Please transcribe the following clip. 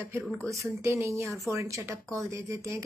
फिर उनको सुनते नहीं हैं और फ़ौरन shut up call दे देते हैं।